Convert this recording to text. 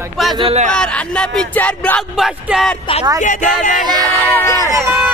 Super అన్న picture blockbuster.